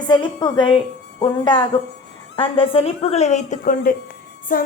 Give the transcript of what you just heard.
செழிப்புகள் உண்டாகும். அந்த செழிப்புகளை வைத்துக்கொண்டு.